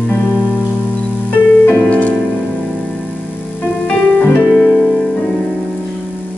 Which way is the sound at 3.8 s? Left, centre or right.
Left.